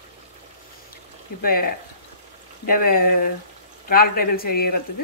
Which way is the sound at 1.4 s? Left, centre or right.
Left.